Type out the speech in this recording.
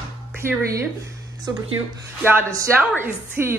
Period. Super cute. Y'all, the shower is tea.